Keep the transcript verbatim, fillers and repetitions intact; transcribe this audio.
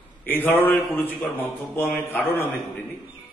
এই ধরনের কুরুচিকর মন্তব্য আমি কারো নামে করিনি।